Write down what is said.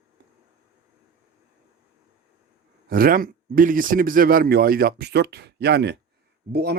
RAM bilgisini bize vermiyor ID64. Yani bu ana